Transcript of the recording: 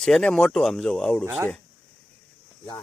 છે ને મોટું, આમ જો આવડું છે.